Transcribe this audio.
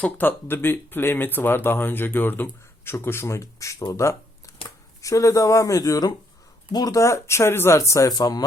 Çok tatlı bir playmat'i var. Daha önce gördüm. Çok hoşuma gitmişti o da. Şöyle devam ediyorum. Burada Charizard sayfam var.